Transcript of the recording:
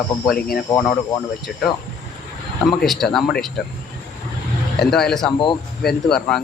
അപ്പം പോലെ ഇങ്ങനെ കോണോട് കോണ് വെച്ചിട്ടോ നമുക്കിഷ്ടം, നമ്മുടെ ഇഷ്ടം. എന്തായാലും സംഭവം വെന്ത് വരണം.